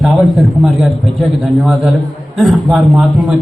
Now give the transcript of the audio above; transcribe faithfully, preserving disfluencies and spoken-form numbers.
చావలి కుమార్ గారికి ప్రత్యేక ధన్యవాదాలు. వారు మాతృమూర్తి.